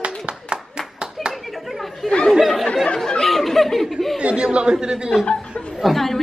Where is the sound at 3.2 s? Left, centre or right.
Centre.